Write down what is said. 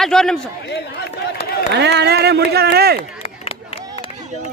ஒரு நிமிஷம். அண்ணே அண்ணே அண்ணே முடிக்காதே.